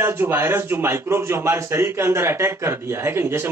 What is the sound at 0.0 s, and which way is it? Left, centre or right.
A man's voice, right.